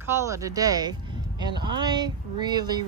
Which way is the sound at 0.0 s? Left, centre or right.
Centre.